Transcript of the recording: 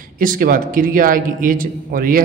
इसके बाद क्रिया आएगी इज और यह।